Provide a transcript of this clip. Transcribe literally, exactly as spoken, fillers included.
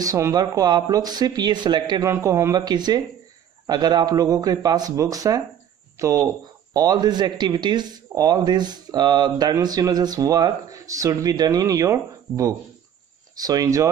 इस होमवर्क को आप लोग सिर्फ ये सिलेक्टेड वन को होमवर्क कीजिए। अगर आप लोगों के पास बुक्स है तो all these activities, all these uh, that means you know just work should be done in your book. So enjoy.